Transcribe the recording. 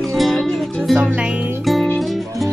Yeah, we looking so nice.